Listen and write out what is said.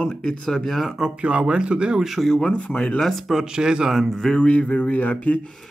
It's Fabien. Hope you are well. Today I will show you one of my last purchase. I'm very, very happy.